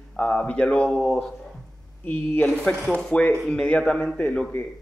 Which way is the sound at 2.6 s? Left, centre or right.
Centre.